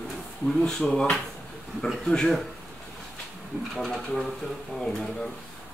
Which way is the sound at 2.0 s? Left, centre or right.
Centre.